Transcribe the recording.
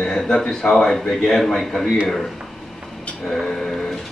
That is how I began my career.